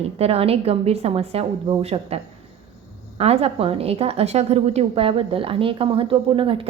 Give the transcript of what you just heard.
तर अनेक गंभीर समस्या उद्भवू शकतात. आज आपण एका अशा घरगुती उपायाबद्दल आणि एका महत्त्वपूर्ण घटका.